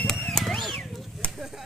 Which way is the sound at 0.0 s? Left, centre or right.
Centre.